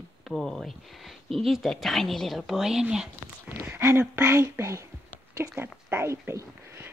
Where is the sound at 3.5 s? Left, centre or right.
Right.